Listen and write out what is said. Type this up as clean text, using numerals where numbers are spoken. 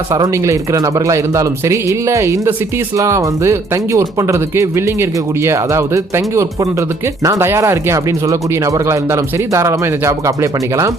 சரௌண்டிங்ல இருக்கிற நபர்களா இருந்தாலும் சரி, இல்ல இந்த சிட்டிஸ்லாம் வந்து தங்கி ஒர்க் பண்றதுக்கு வில்லிங் இருக்கக்கூடிய, அதாவது தங்கி ஒர்க் பண்றதுக்கு நான் தயாரா இருக்கேன் அப்படின்னு சொல்லக்கூடிய நபர்களா இருந்தாலும் சரி, தாராளமா இந்த ஜாபுக்கு அப்ளை பண்ணிக்கலாம்.